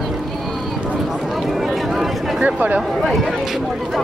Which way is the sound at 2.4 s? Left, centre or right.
Right.